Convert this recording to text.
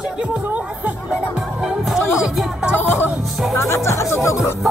새끼 보소. 이 새끼 저거 나갔잖아, 저쪽으로.